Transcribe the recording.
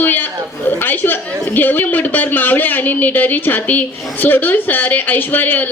घेऊन मुठभर मावळे आणि निडरी छाती, सोडून सारे ऐश्वर.